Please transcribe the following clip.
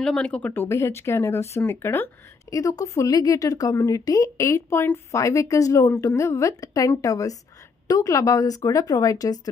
మనకి ఒక 2 BHK అనేది వస్తుంది ఇక్కడ. ఇది ఒక fully gated community, 8.5 ఏకర్స్లో ఉంటుంది with 10 towers, 2 club houses కూడా ప్రొవైడ్ చేస్తున్నారు.